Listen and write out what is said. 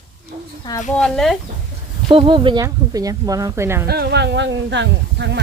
หาบอลเลย ผู้เป็นหยังผู้เป็นหยังบอลเราเคยนั่ง เออวางทาง